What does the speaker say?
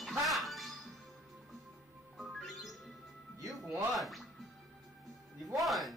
Ha! You've won. You've won.